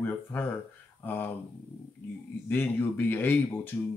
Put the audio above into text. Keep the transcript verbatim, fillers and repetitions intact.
With her, um, you, then you'll be able to.